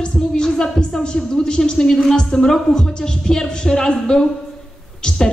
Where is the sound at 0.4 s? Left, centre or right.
Centre.